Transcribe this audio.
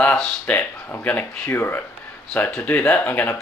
Last step, I'm going to cure it. So to do that, I'm going to